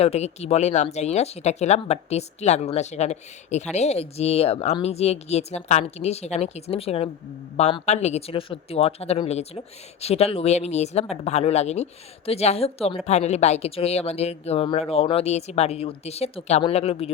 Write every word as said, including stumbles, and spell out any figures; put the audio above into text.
ওটাকে কী বলে নাম জানি না, সেটা খেলাম, বাট টেস্টি লাগলো না সেখানে। এখানে যে আমি যে গিয়েছিলাম কানকিনি, সেখানে খেয়েছিলাম, সেখানে বাম্পার লেগেছিলো, সত্যি অসাধারণ লেগেছিলো। সেটা লোভে আমি নিয়েছিলাম, বাট ভালো লাগেনি। তো যাই হোক, তো আমরা ফাইনালি বাইকে চড়ে আমাদের আমরা রওনা দিয়েছি বাড়ির উদ্দেশ্যে। তো কেমন লাগলো ভিডিও?